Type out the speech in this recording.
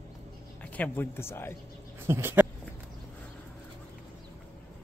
I can't blink this eye.